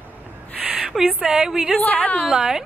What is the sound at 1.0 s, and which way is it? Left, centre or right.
Speech, centre.